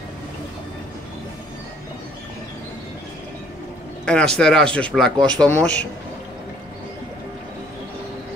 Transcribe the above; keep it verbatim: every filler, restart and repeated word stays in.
Ένας τεράστιος πλακόστομος.